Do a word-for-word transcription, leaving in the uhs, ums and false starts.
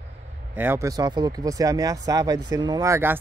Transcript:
É, o pessoal falou que você ameaçava ele se ele não largasse.